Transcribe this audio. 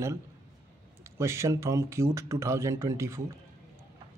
Question from CUET 2024.